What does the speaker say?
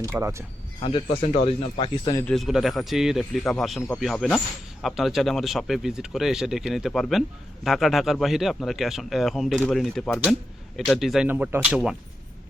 করা আছে। 100% অরিজিনাল পাকিস্তানি ড্রেসগুলো দেখাচ্ছি, replica version copy হবে না। আপনারা চাইলে আমাদের শপে ভিজিট করে এসে দেখে নিতে পারবেন। ঢাকার বাইরে আপনারা cash home delivery নিতে পারবেন। এটার ডিজাইন নম্বরটা হচ্ছে 1।